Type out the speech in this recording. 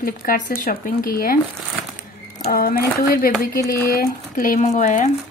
फ्लिपकार्ट से शॉपिंग की है और मैंने 2 ईयर बेबी के लिए क्ले मंगवाया है।